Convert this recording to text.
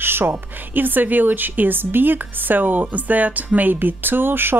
shop. If the village is big, so that may be two shops.